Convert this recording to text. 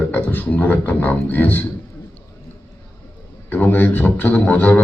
এত সুন্দর একটা নাম দিয়েছে। এবং এই সবচেয়ে মজার।